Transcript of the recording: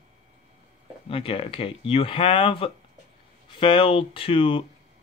Okay. You have failed to.